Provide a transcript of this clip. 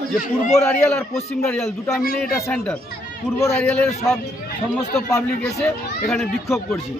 যে পূর্ব রাড়িয়াল আর পশ্চিম রাড়িয়াল দুটা মিলে এটা সেন্টার। পূর্ব রাড়িয়ালের সমস্ত পাবলিক এসে এখানে বিক্ষোভ করছে।